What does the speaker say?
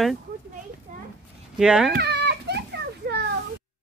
Goed meten. Ja? Ja, het is ook zo.